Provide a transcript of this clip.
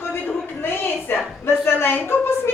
Відгукнися, веселенько посміхнися.